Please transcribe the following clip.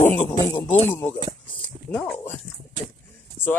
Boonga, boonga, boonga, boonga. No. So